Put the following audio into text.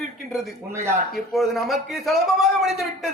இருக்கின்றது. உண்மைதான். இப்பொழுது நமக்கு சுலபமாக முடிந்து விட்டது.